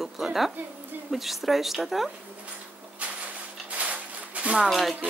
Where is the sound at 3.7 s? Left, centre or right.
Right.